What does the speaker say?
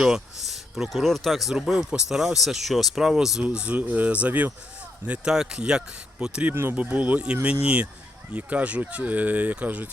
Прокурор так зробив, постарався, що справу завів не так, як потрібно би було і мені. І кажуть.